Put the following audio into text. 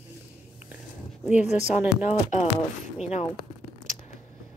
Leave this on a note of, you know,